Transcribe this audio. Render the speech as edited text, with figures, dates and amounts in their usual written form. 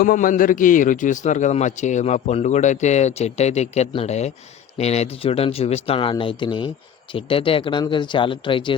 మా అందరికీ ఈరోజు చూస్తున్నారు కదా, మా పండు కూడా అయితే చెట్టు అయితే ఎక్కేస్తున్నాడే. నేనైతే చూడడానికి చూపిస్తాను అయితేని. చెట్టు అయితే ఎక్కడానికి అయితే చాలా ట్రై.